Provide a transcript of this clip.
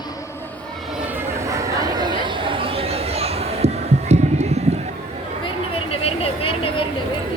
വരുന്നുണ്ട്, വരുന്നുണ്ട്, വരുന്നുണ്ട്, വരുന്നുണ്ട്, വരുന്നുണ്ട്.